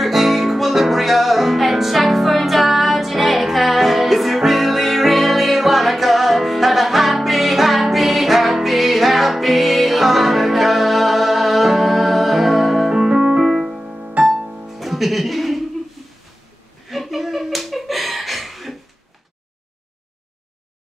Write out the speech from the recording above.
Equilibria. And check for endogeneica. If you really, really wanna have a happy, happy, happy, happy Hanukkah.